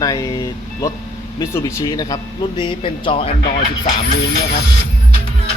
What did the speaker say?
ใน รถ Mitsubishi นะครับ รุ่นนี้เป็นจอ Android 13 นิ้วนะครับ